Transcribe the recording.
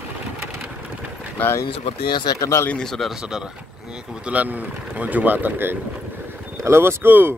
Nah, ini sepertinya saya kenal ini saudara-saudara. Ini kebetulan mau Jumatan kayak ini. Halo bosku.